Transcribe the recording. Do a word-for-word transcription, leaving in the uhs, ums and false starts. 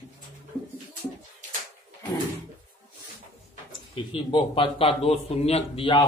किसी बहुपद का दो शून्यक दिया।